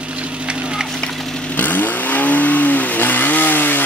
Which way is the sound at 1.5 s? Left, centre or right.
Left.